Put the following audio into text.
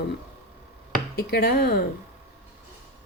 ఇక్కడ.